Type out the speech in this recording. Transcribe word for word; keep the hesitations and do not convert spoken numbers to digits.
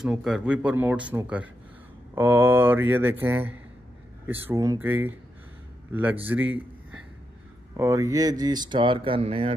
Snooker, we promote snooker. और ये देखें इस रूम की लग्जरी। और ये जी स्टार का नया।